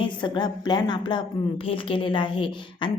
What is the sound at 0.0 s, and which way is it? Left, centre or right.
A woman's voice, centre.